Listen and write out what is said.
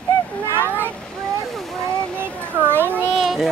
I like really, really tiny.